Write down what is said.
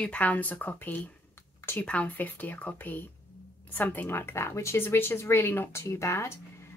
£2 a copy, £2.50 a copy, something like that, which is really not too bad.